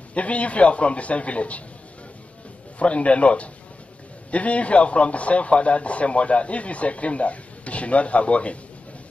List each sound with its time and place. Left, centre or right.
0.1 s a man's voice: left
2.8 s a man's voice: left